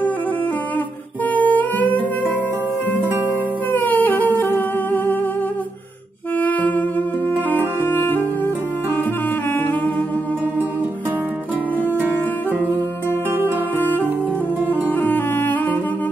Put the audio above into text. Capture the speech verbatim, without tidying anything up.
(no speech)